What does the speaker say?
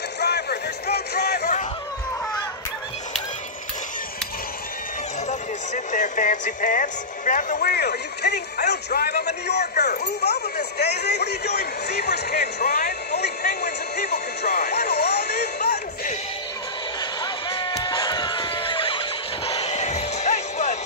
The driver! There's no driver! Don't just sit there, fancy pants. Grab the wheel. Are you kidding? I don't drive. I'm a New Yorker. Move over, Miss Daisy. What are you doing? Zebras can't drive. Only penguins and people can drive. What do all these buttons do? Nice one.